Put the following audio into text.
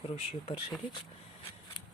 Вирощую перший рік.